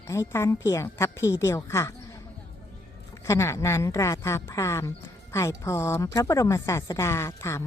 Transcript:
ให้ท่านเพียงทัพพีเดียวค่ะ ขณะนั้นราธาพราหมณ์ภายพร้อมพระบรมศาสดาถาม